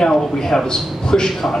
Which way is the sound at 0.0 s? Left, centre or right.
Centre.